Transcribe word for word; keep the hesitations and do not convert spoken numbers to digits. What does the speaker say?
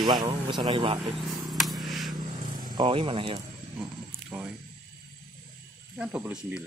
Iwak, oh, wis ana iwake. Koi mana ya? Koi. Kan dua puluh sembilan.